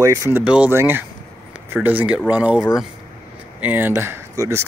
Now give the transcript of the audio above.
Away from the building so it doesn't get run over, and go just.